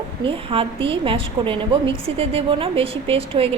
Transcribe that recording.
নিয়ে হাত দিয়ে ম্যাশ করে নেব। মিক্সিতে দেবো না, বেশি পেস্ট হয়ে গেলে।